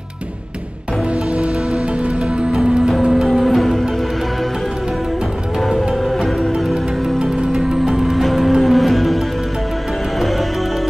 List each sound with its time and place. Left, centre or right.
2.5 s music: centre
5.7 s music: centre
7.2 s music: centre